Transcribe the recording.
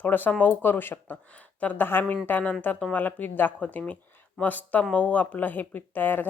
थोडंसं मऊ करू शकतो. तर 10 मिनटानंतर तुम्हाला पीठ दाखवते मी. मस्त मऊ आपलं हे पीठ तयार.